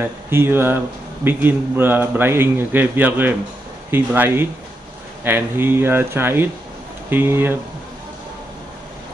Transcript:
He begin playing game, video game. He play it and he try it. He.